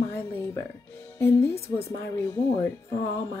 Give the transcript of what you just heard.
My labor, and this was my reward for all my